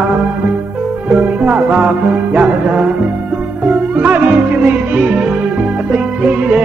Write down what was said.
ဒီခပါရာဇာ ခခင်ချင်းကြီးအစိတ်ကြီးတဲ့။